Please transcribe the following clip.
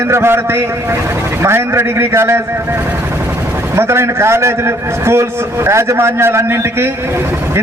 Bharati, Mahindra degree college మొదలైన కాలేజీలు, schools యాజమాన్యాలన్నింటికీ.